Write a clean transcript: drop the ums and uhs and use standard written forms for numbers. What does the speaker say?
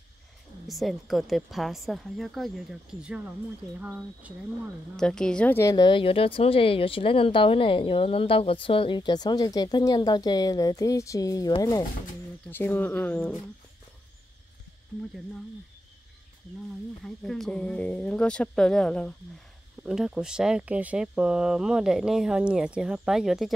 Sen cổ từ phá sao. Giờ có giờ cho kỳ do là mua chị ha chỉ lấy mua rồi nó. Cho kỳ do chị lỡ vô đó sống chị vô chỉ lấy năm tàu thế này, vô năm tàu có xua vô cho sống chị tất nhiên tàu chị lỡ tí chỉ vô thế này. Chỉ mua cho nó. Nó là như hai cân. Chị có sắp tới rồi là đó cũng sẽ cái sẽ bỏ mua để này họ nhẹ chị họ bán vô tí.